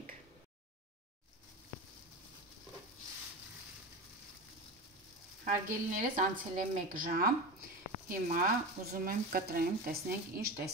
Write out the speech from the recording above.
Հարգելիներս, անցել է 1 ժամ։ Հիմա ուզում եմ կտրեմ, տեսնենք ինչ։